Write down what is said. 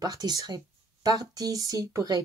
participerez.